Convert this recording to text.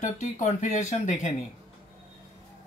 ল্যাপটপটির configuration দেখে নিই।